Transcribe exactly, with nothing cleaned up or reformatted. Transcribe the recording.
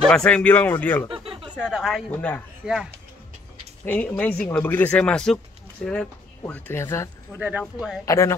Bukan saya yang bilang loh, dia loh. Saya ada ayu. Bunda. Ya. Ini amazing loh. Begitu saya masuk, saya lihat, wah ternyata udah ada tua ya. Ada anak.